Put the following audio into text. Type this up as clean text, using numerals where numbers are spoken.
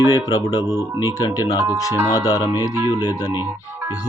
నీవే ప్రభుడవు, నీకంటే నాకు క్షేమాధారమేదియూ లేదని.